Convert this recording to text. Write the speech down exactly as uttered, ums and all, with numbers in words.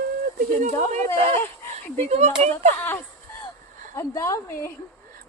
Dzień dobry! Dito na ako sa taas. Ang dami.